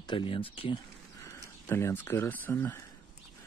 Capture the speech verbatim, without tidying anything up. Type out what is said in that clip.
Итальянские, итальянская Россана.